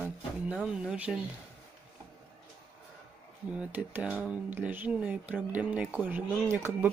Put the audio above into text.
Нам нужен вот это для жирной и проблемной кожи. Но мне как бы